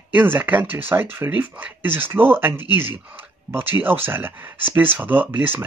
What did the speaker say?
In the countryside في الريف is slow and easy، بطيئة وسهلة. Space فضاء place.